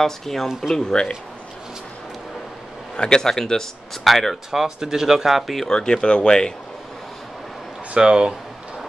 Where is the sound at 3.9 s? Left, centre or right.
Centre.